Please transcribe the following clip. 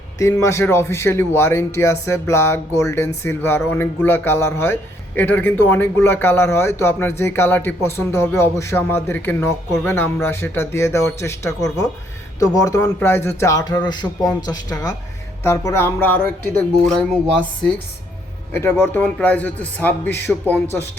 3 মাসের officially warranty আছে। Black, golden, silver অনেকগুলা কালার হয়। এটার কিন্তু অনেকগুলা কালার হয়। তো আপনার যেই কালারটি পছন্দ হবে অবশ্যই আমাদেরকে নক করবেন, আমরা সেটা দিয়ে দেওয়ার চেষ্টা করব। তো বর্তমান প্রাইস হচ্ছে 1850 টাকা। তারপরে আমরা আরও একটি দেখবো ওরাইমো ওয়াচ 6। এটা বর্তমান প্রাইস হচ্ছে 2650।